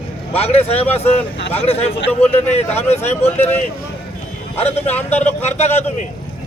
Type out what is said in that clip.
बागडे साहेब असेल, बागडे साहेब सुद्धा बोलले नाही, दानवे साहेब बोलले नाही. अरे, तुम्ही आमदार लोक करता का तुम्ही?